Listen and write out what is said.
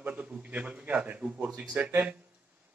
तो 2 की टेबल में क्या आता है, 2 4 6 8 10।